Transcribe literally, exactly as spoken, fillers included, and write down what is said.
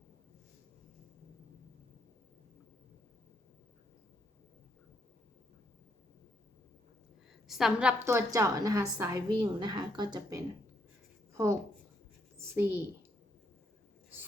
สำหรับตัวเจาะนะคะสายวิ่งนะคะก็จะเป็น หก สี่